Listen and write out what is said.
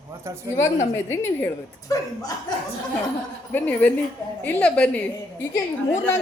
ಇವಾಗ ನಮ್ಮ ಎದುರಿಗೆ ನೀವು ಹೇಳ್ಬೇಕು. ಬನ್ನಿ ಬನ್ನಿ, ಇಲ್ಲ ಬನ್ನಿ. ಈಗ ಮೂರ್ನಾಲ್ಕು.